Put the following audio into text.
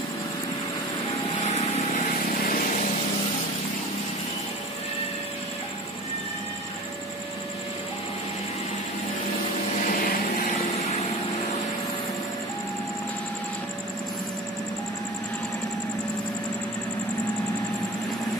(no speech)